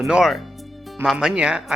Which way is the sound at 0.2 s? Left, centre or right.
Centre.